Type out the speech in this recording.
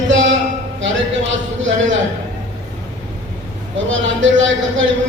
कार्यक्रम आज सुरू झालेला आहे. परवा नांदेडला एक रसाळी म्हणून.